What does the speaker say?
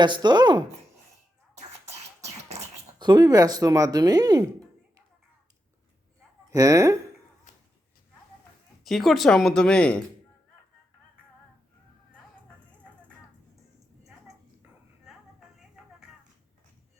ব্যস্ত? খুবই ব্যস্ত মা তুমি। হ্যাঁ, কি করছো আম্মু তুমি?